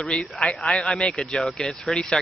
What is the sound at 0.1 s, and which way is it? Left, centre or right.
Speech, centre.